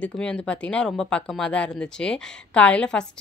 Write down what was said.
இதுக்குமே வந்து பார்த்திங்கன்னா ரொம்ப பக்கமாக தான் இருந்துச்சு. காலையில் ஃபஸ்ட்டு.